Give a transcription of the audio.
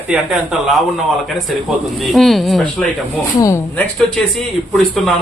అంటే అంత లావు ఉన్న వాళ్ళకైనా సరిపోతుంది. Special item. Next వచ్చేసి ఇప్పుడు ఇస్తున్నాను.